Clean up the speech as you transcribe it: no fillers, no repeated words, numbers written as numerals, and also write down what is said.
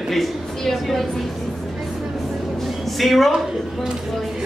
Please. 0.6. 0.